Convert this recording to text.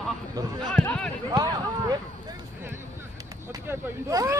어떻게 할 거야, 윤조?